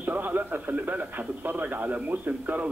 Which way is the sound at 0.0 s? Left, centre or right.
Right.